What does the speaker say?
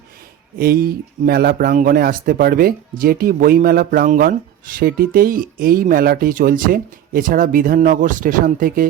এই মেলা প্রাঙ্গণে আসতে পারবে। যেটি বইমেলা প্রাঙ্গণ সেটিতেই এই মেলাটি চলছে। এছাড়া বিধাননগর স্টেশন থেকে।